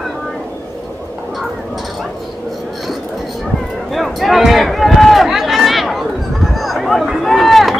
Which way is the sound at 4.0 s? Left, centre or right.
Centre.